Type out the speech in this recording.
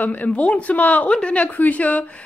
im Wohnzimmer und in der Küche.